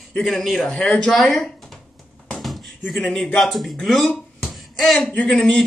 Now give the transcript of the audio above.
You're gonna need a hair dryer. You're gonna need Got2b glue. And you're gonna need